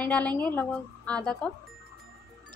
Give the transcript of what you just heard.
डालेंगे लगभग आधा कप।